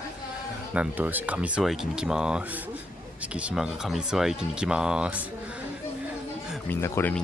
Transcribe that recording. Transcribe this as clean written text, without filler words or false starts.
なんと上諏訪駅に来ます。四季島が上諏訪駅に来ます。みんなこれ見